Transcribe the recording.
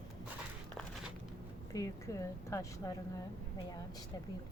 Büyük taşlarını veya işte büyük.